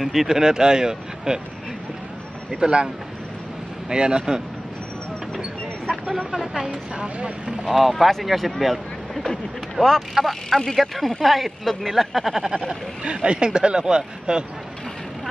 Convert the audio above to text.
Dito na tayo. Ito lang. Ayan oh. Sakto lang pala tayo sa apat. Oh, fasten your seatbelt. Oh, aba, ang bigat ng mga itlog nila. Ayan dalawa.